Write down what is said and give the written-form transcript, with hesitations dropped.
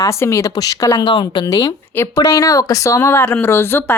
రాశి మీద పుష్కలంగా ఉంటుంది. ఎప్పుడైనా ఒక సోమవారం రోజు.